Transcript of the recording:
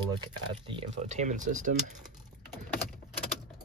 Look at the infotainment system.